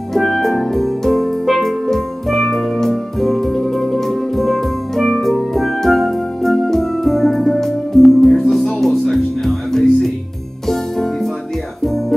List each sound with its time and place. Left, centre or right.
0.1 s music: centre